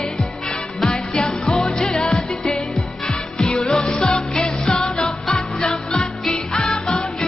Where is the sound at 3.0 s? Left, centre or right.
Centre.